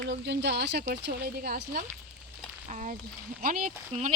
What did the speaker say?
লোকজন যা আশা করছে ওরা এদিকে আসলাম। আর অনেক মানে।